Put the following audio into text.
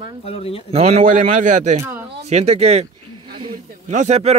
No, no huele mal, fíjate. No. Siente que... No sé, pero...